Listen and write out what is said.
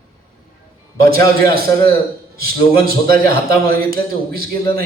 बचाव जे असणारं स्लोगन स्वतःच्या हातामध्ये घेतलं ते उगीच गेलं नाही.